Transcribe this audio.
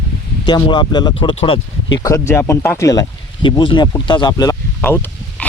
त्यामुळं आपल्याला थोडं थोडंच हे खत जे आपण टाकलेलं आहे हे बुजण्यापुरताच आपल्याला आहोत.